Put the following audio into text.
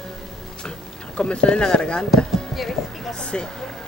Comezón en la garganta. Sí.